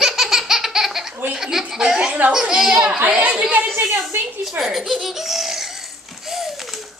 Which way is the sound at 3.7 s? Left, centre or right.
Right.